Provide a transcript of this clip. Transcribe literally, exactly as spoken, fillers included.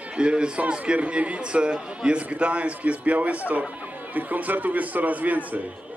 Są Skierniewice, jest Gdańsk, jest Białystok. Tych koncertów jest coraz więcej.